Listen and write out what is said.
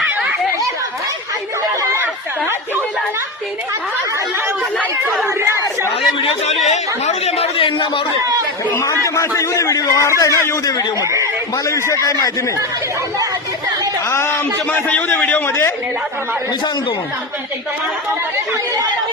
माझा व्हिडिओ चालू आहे. मारू दे, मारू दे यांना, मारू दे. आमच्या माणसं येऊ दे. व्हिडिओ मारताय ना, येऊ दे व्हिडिओ मध्ये. मला विषय काय माहिती नाही. हा, आमच्या माणसं येऊ दे व्हिडिओ मध्ये, मी सांगतो मग.